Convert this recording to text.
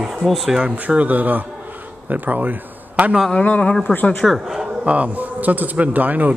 We'll see. I'm sure that they probably, I'm not 100% sure. Since it's been dynoed